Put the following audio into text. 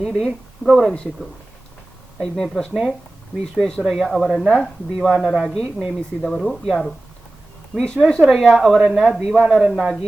ನೀಡಿ ಗೌರವಿಸಿತು. ಐದನೇ ಪ್ರಶ್ನೆ, ವಿಶ್ವೇಶ್ವರಯ್ಯ ಅವರನ್ನು ದಿವಾನರಾಗಿ ನೇಮಿಸಿದವರು ಯಾರು? ವಿಶ್ವೇಶ್ವರಯ್ಯ ಅವರನ್ನು ದಿವಾನರನ್ನಾಗಿ.